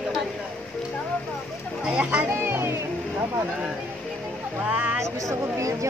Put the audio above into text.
Ayan. Tama na. One. Gusto ko video.